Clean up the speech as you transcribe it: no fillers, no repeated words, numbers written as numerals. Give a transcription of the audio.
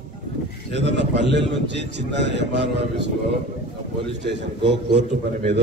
ఏదన్నా పల్లెల నుంచి చిన్న ఎంఆర్ఓ ఆఫీసులో, పోలీస్ స్టేషన్ కో, కోర్టు పని మీద.